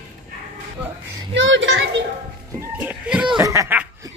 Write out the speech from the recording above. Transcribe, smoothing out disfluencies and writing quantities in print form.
No, Daddy. No.